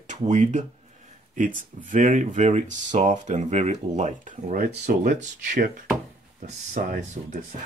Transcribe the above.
Tweed. It's very, very soft and very light, right? So let's check the size of this.